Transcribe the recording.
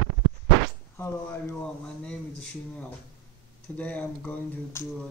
Hello everyone, my name is Xinmiao. Today I'm going to do a